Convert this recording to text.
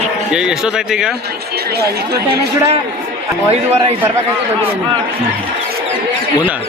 ಎಷ್ಟೊತ್ತಾಯ್ತು ಈಗ? 5:30 ಈಗ ಬರ್ಬೇಕಾದ್ರೆ ಬಂದಿಲ್ಲ. ಒಂದಾ?